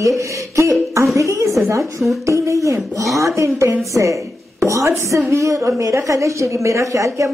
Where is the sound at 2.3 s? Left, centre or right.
Right.